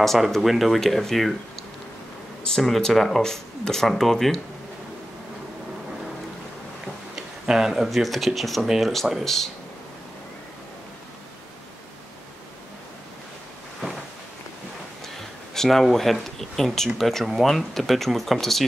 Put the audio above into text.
Outside of the window we get a view similar to that of the front door view, and a view of the kitchen from here looks like this. So now we'll head into bedroom one, the bedroom we've come to see.